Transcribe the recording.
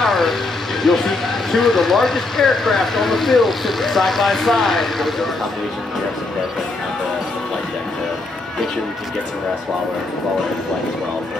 You'll see two of the largest aircraft on the field sitting side by side. Accommodations, we have some beds at the flight deck to make sure we can get some rest while we're in flight as well.